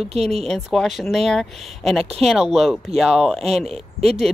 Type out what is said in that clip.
Zucchini and squash in there, and a cantaloupe, y'all. And it did